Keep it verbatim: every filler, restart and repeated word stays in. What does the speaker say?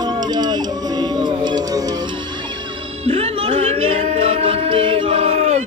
Remordimiento contigo.